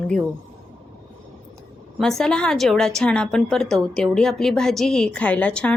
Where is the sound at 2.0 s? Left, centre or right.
Centre.